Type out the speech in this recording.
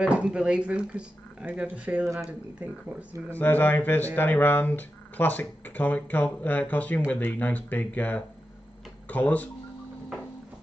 I didn't believe them because I got a feeling I didn't think what some of them So there's Iron Fist, Danny Rand, classic comic costume with the nice big collars.